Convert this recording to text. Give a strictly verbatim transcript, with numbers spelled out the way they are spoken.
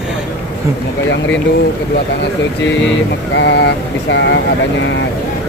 Semoga yang rindu kedua tanah suci Mekah bisa adanya.